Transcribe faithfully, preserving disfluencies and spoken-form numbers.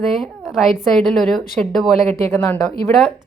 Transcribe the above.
Right സൈഡിൽ ഒരു shed പോലെ കെട്ടിയേക്കുന്നുണ്ടോ ഇവിടെ.